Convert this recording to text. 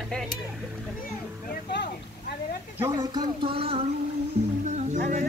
Yo le canto a la luna, yo le